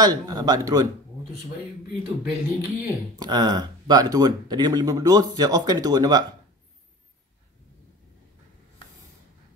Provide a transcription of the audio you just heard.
Nampak dia turun. Oh, tu sebab itu bel tinggi eh. Nampak dia turun. Tadi 52, saya off kan dia turun, nampak?